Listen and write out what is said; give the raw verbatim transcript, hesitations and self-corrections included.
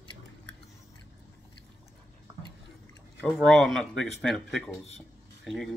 Overall, I'm not the biggest fan of pickles, and you can